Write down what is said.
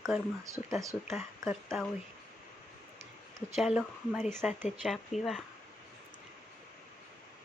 કર્મ સૂતા સૂતા કરતા હોય. તો ચાલો અમારી સાથે ચા પીવા.